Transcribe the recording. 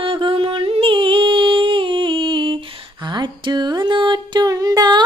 ആറ്റുനോറ്റുണ്ടാ.